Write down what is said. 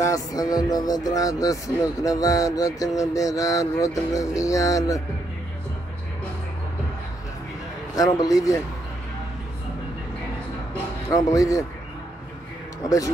I don't believe you. I don't believe you. I bet you.